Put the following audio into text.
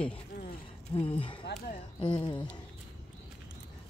맞아요. 예.